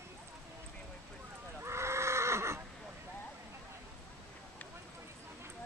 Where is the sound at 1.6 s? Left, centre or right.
Right.